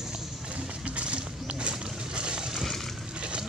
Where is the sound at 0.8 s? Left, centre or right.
Right.